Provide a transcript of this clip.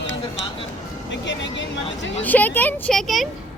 Shake hand, shake hand.